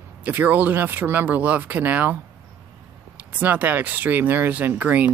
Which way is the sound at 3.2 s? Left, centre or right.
Right.